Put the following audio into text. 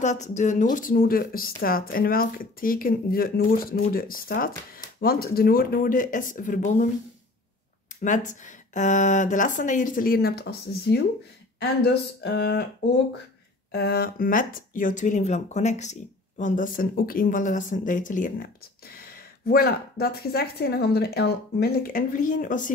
Dat de Noordnode staat. In welk teken de Noordnode staat. Want de Noordnode is verbonden met de lessen die je hier te leren hebt als ziel. En dus ook met jouw tweelingvlam connectie. Want dat zijn ook een van de lessen die je te leren hebt. Voilà, dat gezegd zijn, dan gaan we er onmiddellijk invliegen. Wat zie